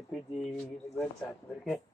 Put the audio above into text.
Di Guanzate, perché.